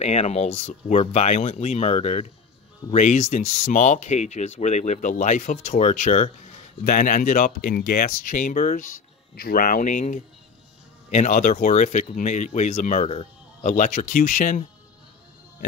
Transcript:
Animals were violently murdered, raised in small cages where they lived a life of torture, then ended up in gas chambers, drowning, and other horrific ways of murder. Electrocution.